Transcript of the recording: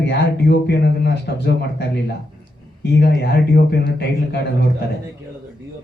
ಯಾರು DOP ಅನ್ನೋದನ್ನ ಅಷ್ಟು ಅಬ್ಸರ್ವ್ ಮಾಡ್ತಾ ಇರಲಿಲ್ಲ. ಈಗ ಯಾರು DOP ಅನ್ನೋ ಟೈಟ್ಲ್ ಕಾರ್ಡಲ್ಲಿ ನೋಡ್ತಾರೆ. ಕೇಳೋದು.